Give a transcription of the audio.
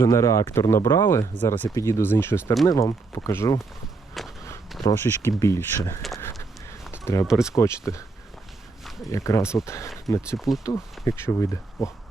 На реактор набрали. Зараз я підійду з іншої сторони, вам покажу трошечки більше. Тут треба перескочити якраз от на цю плиту, якщо вийде. О.